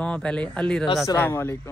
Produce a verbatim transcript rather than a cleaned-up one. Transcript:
पहले अली रजा। अस्सलाम वालेकुम।